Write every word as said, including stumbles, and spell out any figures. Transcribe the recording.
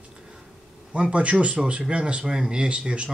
Он почувствовал себя на своем месте, что